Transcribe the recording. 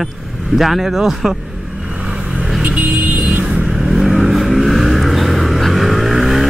जाने दो।